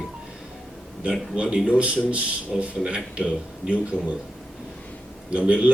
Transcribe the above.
That one innocence of an actor, newcomer, ನಮ್ಮೆಲ್ಲ.